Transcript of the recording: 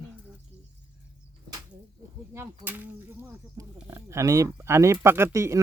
ย่ำฝนอยู่เมืองสุพรรณก็บ่มี อันนี้ปกติ